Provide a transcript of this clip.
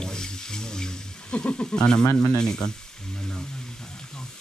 เอาน้ำมันมันอันนี้ก่อน มันเอา